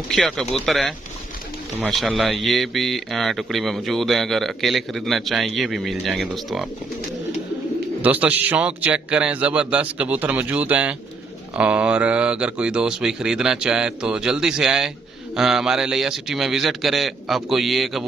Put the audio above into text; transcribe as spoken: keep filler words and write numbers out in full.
मुखिया कबूतर है। तो माशाल्लाह ये भी टुकड़ी में मौजूद है। अगर अकेले ख़रीदना चाहें ये भी मिल जाएंगे दोस्तों आपको। दोस्तों शौक चेक करें, ज़बरदस्त कबूतर मौजूद हैं। और अगर कोई दोस्त भी ख़रीदना चाहे तो जल्दी से आए, हमारे लैया सिटी में विज़िट करे, आपको ये कबूतर।